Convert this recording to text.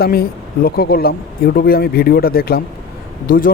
আমি লক্ষ্য করলাম, ইউটিউবে আমি ভিডিওটা দেখলাম, দুজন।